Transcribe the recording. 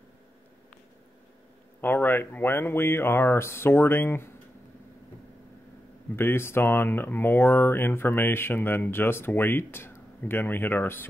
All right, when we are sorting based on more information than just weight, again, we hit our